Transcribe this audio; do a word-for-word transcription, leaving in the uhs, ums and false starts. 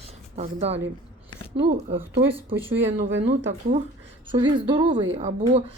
Так, далі. Ну, хтось почує новину таку, що він здоровий, або.